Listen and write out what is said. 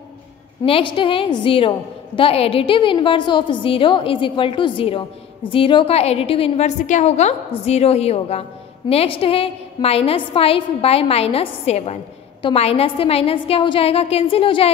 Next है 0, the additive inverse of 0 is equal to 0। 0 का additive inverse क्या होगा? 0 ही होगा। नेक्स्ट है -5 बाय -7, तो माइनस से माइनस क्या हो जाएगा? कैंसिल हो जाएगा।